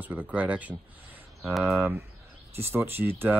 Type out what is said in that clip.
With a great action. Just thought you'd